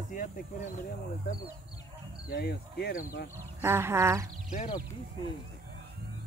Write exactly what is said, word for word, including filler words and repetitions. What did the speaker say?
Si ya te quieren venir a molestar, pues ya ellos quieren, va. Ajá. Pero aquí sí.